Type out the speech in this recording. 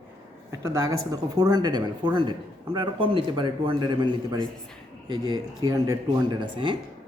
একটা দাগ আছে দেখো 400 ml, 400, আমরা আরও কম নিতে পারি, 200 ml নিতে পারি। এই যে 300, 200 আছে, হ্যাঁ।